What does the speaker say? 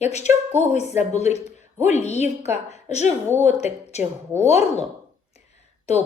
Якщо в когось заболить голівка, животик чи горло, то